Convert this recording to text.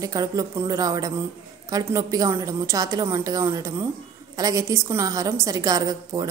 కడుపులో పుండ్లు రావడము, కడుపు నొప్పిగా ఉండడము, ఛాతీలో మంటగా ఉండటము, అలాగే తీసుకున్న ఆహారం సరిగ్గా అరగకపోవడం.